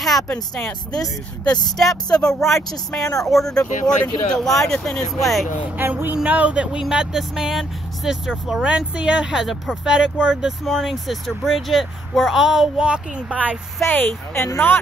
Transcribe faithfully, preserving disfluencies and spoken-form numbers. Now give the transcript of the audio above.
Happenstance. This, the steps of a righteous man are ordered of the Lord, and he delighteth in his way. And we know that we met this man. Sister Florencia has a prophetic word this morning. Sister Bridget, we're all walking by faith and not